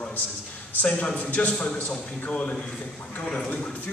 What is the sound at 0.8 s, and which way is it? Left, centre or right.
Speech, left.